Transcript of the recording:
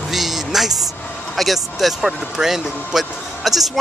The nice, I guess that's part of the branding, but I just want.